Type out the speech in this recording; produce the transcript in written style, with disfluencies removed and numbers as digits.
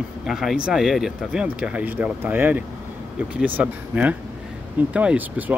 A raiz aérea, tá vendo que a raiz dela tá aérea? Eu queria saber, né? Então é isso, pessoal.